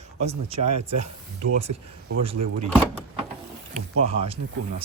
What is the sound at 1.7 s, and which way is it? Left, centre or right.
Speech, right.